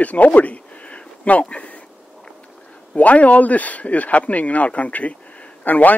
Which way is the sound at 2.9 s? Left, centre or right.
Left.